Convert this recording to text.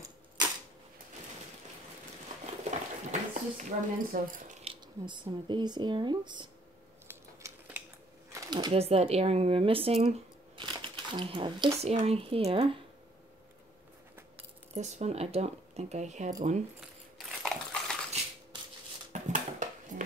It's just remnants of some of these earrings. Oh, there's that earring we were missing. I have this earring here. This one, I don't think I had one.